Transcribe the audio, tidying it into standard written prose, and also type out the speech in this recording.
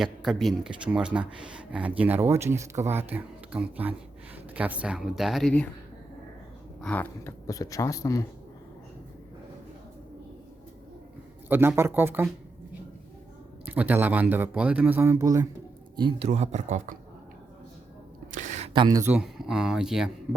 Як кабінки, що можна дні народження святкувати в такому плані. Таке все в дереві. Гарно, так по-сучасному. Одна парковка. Оте лавандове поле, де ми з вами були. І друга парковка. Там внизу є.